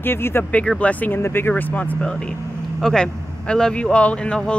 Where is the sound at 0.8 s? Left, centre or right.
Left.